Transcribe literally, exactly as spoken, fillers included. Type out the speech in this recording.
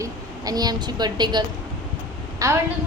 आणि आमची birthday girl. आवडलं?